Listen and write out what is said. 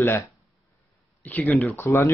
2 gündür kullanıyorum.